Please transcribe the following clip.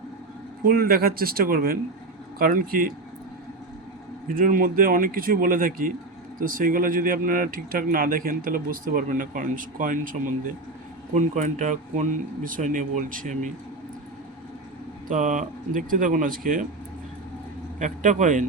ফুল দেখার চেষ্টা করবেন, কারণ কি ভিডিওর মধ্যে অনেক কিছুই বলে থাকি, তো সেইগুলো যদি আপনারা ঠিকঠাক না দেখেন তাহলে বুঝতে পারবেন না কয়েন সম্বন্ধে, কোন কয়েনটা কোন বিষয় নিয়ে বলছি আমি। তা দেখতে থাকুন, আজকে একটা কয়েন।